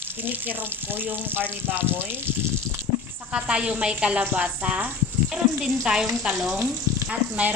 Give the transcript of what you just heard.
Kinikirog ko yung karne baboy. Saka tayo may kalabasa. Meron din tayong talong at mayroon